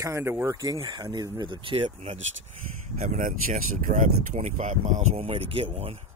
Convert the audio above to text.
Kind of working. I need another tip, and I just haven't had a chance to drive the 25 miles one way to get one.